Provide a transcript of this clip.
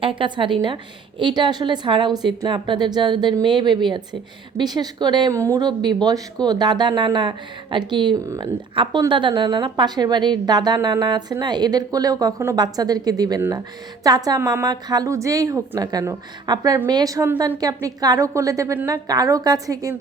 একা ছাড়ি না। এইটা আসলে ছাড়া উচিত না। আপনাদের যাদের মেয়ে বেবি আছে, বিশেষ করে মুরব্বী, বয়স্ক দাদা নানা আর কি, আপন দাদা নানা না, পাশের বাড়ির দাদা নানা আছে না, এদের কোলেও কখনো বাচ্চাদেরকে দিবেন না। চাচা মামা খালু যেই হোক না কেন, আপনার মেয়ে সন্তানকে আপনি কারো কোলে দেবেন না, কারো কাছে কিন্তু।